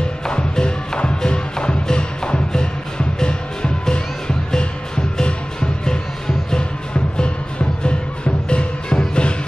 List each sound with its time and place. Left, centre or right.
0.3 s music: left
8.5 s music: left